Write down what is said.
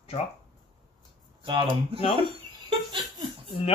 Draw. Got him. No. No.